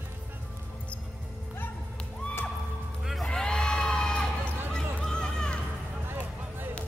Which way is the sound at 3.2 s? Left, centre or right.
Centre.